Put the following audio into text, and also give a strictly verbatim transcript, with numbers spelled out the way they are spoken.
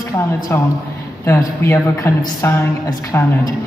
Clannad song that we ever kind of sang as Clannad.